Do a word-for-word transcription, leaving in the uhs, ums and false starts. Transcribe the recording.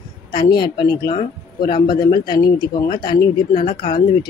தண்ணி ஆட் பண்ணிக்கலாம். ஒரு ஐம்பது எம்எல் தண்ணி ஊற்றிக்கோங்க. தண்ணி ஊற்றிட்டு நல்லா கலந்து விட்டு.